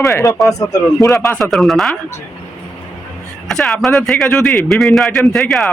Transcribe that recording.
হবে? পুরো 5 হাতের ওড়না। পুরা 5 হাতের ওড়না না? আচ্ছা, আপনাদের থেকে যদি বিভিন্ন আইটেম থেকে।